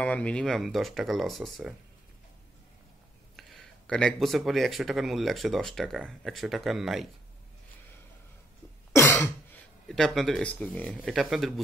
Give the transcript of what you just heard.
আমার মিনিমাম 10 টাকা লস আছে, কারণ এক বছর পরে 100 টাকার মূল্য 110 টাকা, 100 টাকার নাই। এটা আপনাদের, এক্সকিউজ মি, এটা আপনাদের।